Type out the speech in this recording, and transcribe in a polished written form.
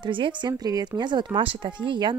Друзья, всем привет! Меня зовут Маша Тафье, я